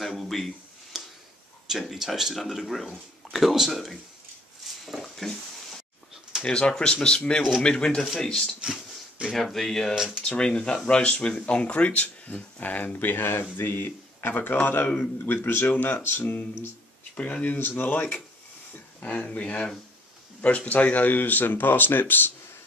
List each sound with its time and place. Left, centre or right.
0.0 s a sound: centre
1.7 s speech: centre
2.6 s speech: centre
5.0 s a sound: centre
6.4 s speech: left
9.3 s speech: centre
9.9 s speech: centre
10.2 s a man's voice: left
15.7 s speech: left
16.0 s speech: left
17.2 s speech: left
17.6 s speech: left